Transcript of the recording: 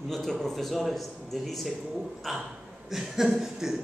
Nuestros profesores del ICQA.